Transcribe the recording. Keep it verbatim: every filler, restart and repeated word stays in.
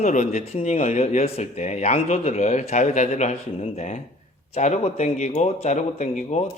으로 이제 틴닝을 였을 때 양 조절을 자유자재로 할 수 있는데, 자르고 당기고 자르고 당기고.